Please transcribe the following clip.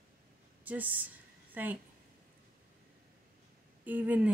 Just think, even